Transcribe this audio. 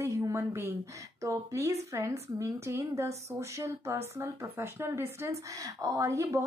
Human being. तो please friends, maintain the social, personal, professional distance. और ये बहुत